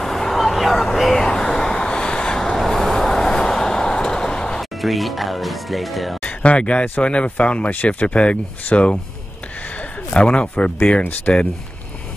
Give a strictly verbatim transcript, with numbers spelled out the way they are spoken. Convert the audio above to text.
Three hours later. Alright guys, so I never found my shifter peg, so I went out for a beer instead.